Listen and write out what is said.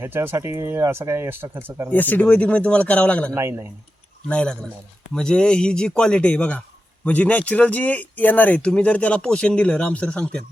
ह्याच्यासाठी असं काय एक्स्ट्रा खर्च करण्याची SCT वैदिक मध्ये तुम्हाला करावं लागला का? नाही नाही. नाही लागला. म्हणजे ही जी क्वालिटी आहे बघा, म्हणजे नॅचरल जी येणार आहे, तुम्ही जर त्याला पोषण दिलं, राम सर सांगतात.